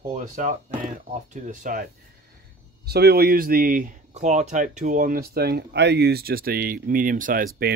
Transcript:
Pull this out and off to the side. Some people use the claw type tool on this thing. I use just a medium-sized band.